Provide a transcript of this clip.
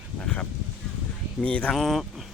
นะครับ มีทั้ง